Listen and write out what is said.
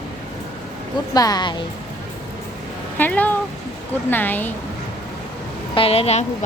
Goodbye. Hello. Good night. ไปแล้วนะผู้